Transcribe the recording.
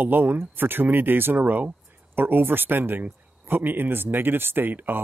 Alone for too many days in a row or overspending put me in this negative state of